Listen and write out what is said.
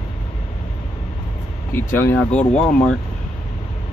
Keep telling you I go to Walmart.